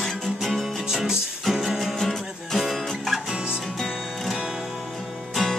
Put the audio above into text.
You're just fair weather friends now.